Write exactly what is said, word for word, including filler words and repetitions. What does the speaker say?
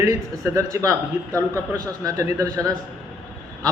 वेळीच सदरची बाब ही तालुका प्रशासनाच्या निदर्शनास.